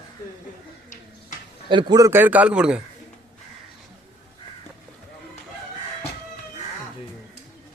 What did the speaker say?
எனக்கு கூட ஒரு கயிறு காலுக்கு போடுங்க.